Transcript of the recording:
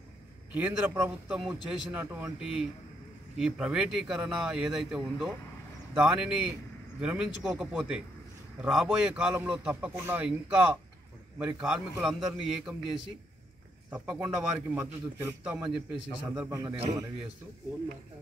కేంద్ర ప్రభుత్వము చేసినటువంటి ఈ ప్రైవేటీకరణ ఏదైతే ఉందో దానిని విరమించుకోకపోతే రాబోయే కాలంలో తప్పకుండా ఇంకా మరి కార్మికులందరినీ ఏకం చేసి తప్పకుండా వారికి మద్దతు తెలుపుతామని చెప్పేసి ఈ సందర్భంగా నేను మనవి చేస్తూ.